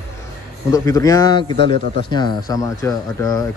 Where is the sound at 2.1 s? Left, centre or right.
Centre.